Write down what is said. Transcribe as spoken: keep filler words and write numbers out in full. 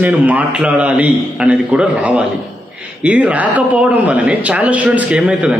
నేను మాట్లాడాలి అనేది కూడా రావాలి. ఇది రాకపోవడం వల్లనే చాలా స్టూడెంట్స్కి ఏమవుతుందంటే.